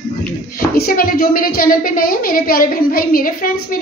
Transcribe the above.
इससे पहले जो मेरे चैनल पे नए हैं, मेरे प्यारे बहन भाई, मेरे फ्रेंड्स, मेरे।